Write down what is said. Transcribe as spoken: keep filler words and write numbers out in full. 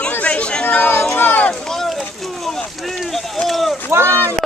Occupation no more. One, two, three, four. One.